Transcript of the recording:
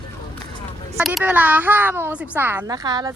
ตอนนี้เป็นเวลา5โมง13นะคะเรา